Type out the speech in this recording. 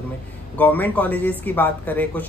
में। Government colleges की बात करें, कुछ